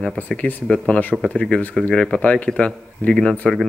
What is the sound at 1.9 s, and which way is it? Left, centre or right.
A man's voice, left.